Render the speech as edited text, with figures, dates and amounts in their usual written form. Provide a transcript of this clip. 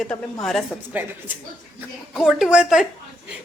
તમે મારા સબસ્ક્રાઈબર છો. ખોટું હોય તો.